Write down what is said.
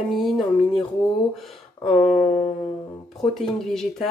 En minéraux, en protéines végétales.